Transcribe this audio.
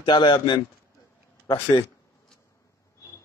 تعالى يا ابني انت راح فين؟